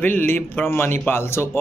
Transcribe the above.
Will leave from Manipal. So